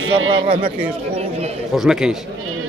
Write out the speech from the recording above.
الزرار راه ما كاينش، الخروج ما كاينش. خروج ما كاينش.